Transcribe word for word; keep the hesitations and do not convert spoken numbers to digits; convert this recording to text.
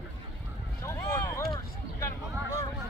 Show for it first. You gotta move first.